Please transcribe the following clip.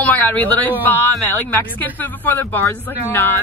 Oh my god, we literally vomit. Like Mexican food before the bars is like not